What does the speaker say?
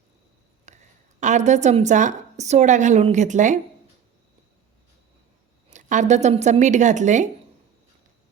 अर्धा चमचा सोडा घालून घेतला आहे. अर्धा चमचा मीठ घातलं आहे.